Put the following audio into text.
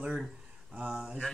Learn.